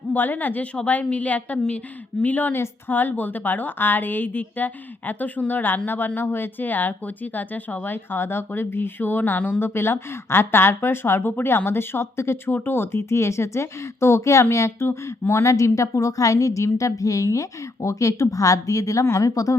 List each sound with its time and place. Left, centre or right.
0.1 s a woman's voice: left
14.8 s a woman's voice: left